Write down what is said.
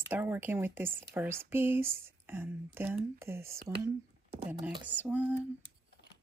Start working with this first piece and then this one, the next one.